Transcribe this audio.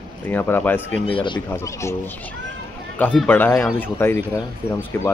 तो यहाँ पर आप आइसक्रीम वगैरह भी खा सकते हो। काफ़ी बड़ा है, यहाँ से छोटा ही दिख रहा है। फिर हम उसके बाद।